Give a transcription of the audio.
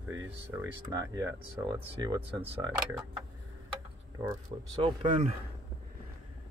These, at least not yet. So let's see what's inside here. Door flips open.